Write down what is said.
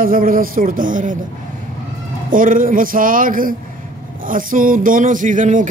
ज़बरदस्त उड़ता आ रहा था और वसाख असू दोनों सीज़न वो।